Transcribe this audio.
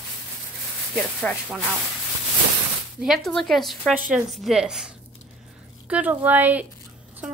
Get a fresh one out. They have to look as fresh as this. Good light. Some